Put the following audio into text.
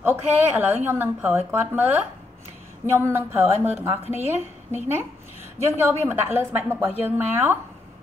OK ឥឡូវខ្ញុំនឹងប្រើឲ្យគាត់មើលខ្ញុំនឹងប្រើឲ្យមើលទាំងអស់គ្នានេះណាយើងយកវាមកដាក់លើស្បែកមុខរបស់យើងមក។